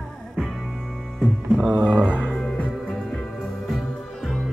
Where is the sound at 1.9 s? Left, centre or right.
Right.